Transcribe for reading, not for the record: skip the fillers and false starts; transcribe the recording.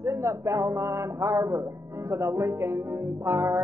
In the Belmont Harbor to the Lincoln Park.